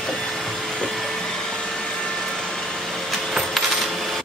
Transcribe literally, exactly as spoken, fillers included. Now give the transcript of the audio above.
(no speech)